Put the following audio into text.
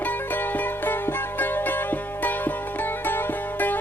(no speech)